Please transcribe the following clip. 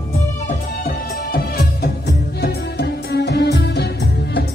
(no speech)